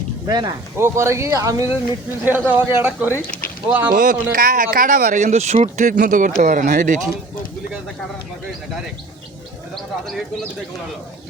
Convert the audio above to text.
না। ও করে কি, আমি যদি মিডফিল্ড থেকে ওকে অ্যাটাক করি, ও ও কাটা পারে কিন্তু শুট ঠিক মতো করতে পারে না, এটাই ঠিক। ডাইরেক্ট।